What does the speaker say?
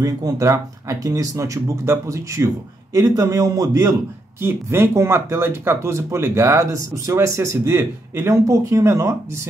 Encontrar aqui nesse notebook da Positivo. Ele também é um modelo que vem com uma tela de 14 polegadas. O seu SSD ele é um pouquinho menor, de